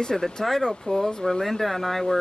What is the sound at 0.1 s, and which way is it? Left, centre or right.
Speech, centre.